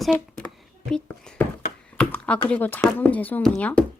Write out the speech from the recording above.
책, 빛. 아, 그리고 잡음 죄송해요.